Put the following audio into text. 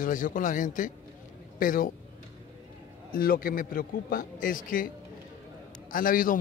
Socializó con la gente, pero lo que me preocupa es que han habido